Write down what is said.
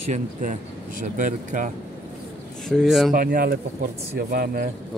Cięte żeberka. Szyję. Wspaniale poporcjowane.